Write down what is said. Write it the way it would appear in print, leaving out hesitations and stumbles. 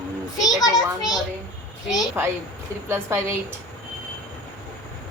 এটাকে Three করো, three. One ধরে 3 5 3 + 5 8।